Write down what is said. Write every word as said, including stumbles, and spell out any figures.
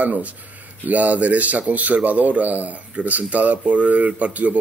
La derecha conservadora, representada por el Partido